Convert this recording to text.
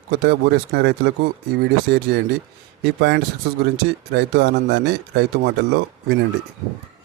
కొత్తగా బోరేసుకునే రైతులకు ఈ వీడియో షేర్ చేయండి. ఈ పాయింట్ సక్సెస్ గురించి రైతు ఆనందాన్ని రైతు మాటల్లో వినండి.